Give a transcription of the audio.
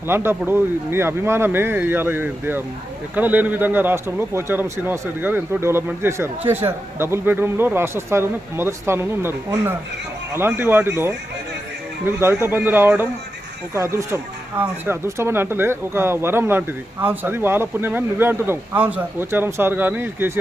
అలాంటప్పుడు మీ అభిమానమే ఇవాళ ఎక్కడ లేని విధంగా రాష్ట్రంలో పోచారం శ్రీనివాసరెడ్డి గారు ఎంతో డెవలప్మెంట్ చేశారు. డబుల్ బెడ్రూమ్లో రాష్ట్ర స్థాయిలోనే మొదటి స్థానంలో ఉన్నారు. అలాంటి వాటిలో మీకు దళిత బంధు రావడం ఒక అదృష్టం. అంటే అదృష్టం అని అంటలే, ఒక వరం లాంటిది. అవును సార్. అది వాళ్ళ పుణ్యమని నువ్వే అంటున్నావు. అవును సార్. పోచారం సార్ కానీ కేసీఆర్.